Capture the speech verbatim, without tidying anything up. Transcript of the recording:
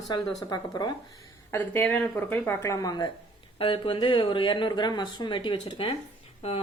மசால் தோசை பார்க்க போகிறோம். அதுக்கு தேவையான பொருட்கள் பார்க்கலாமாங்க. அதுக்கு வந்து ஒரு இரநூறு கிராம் மஷ்ரூம் வெட்டி வச்சுருக்கேன்.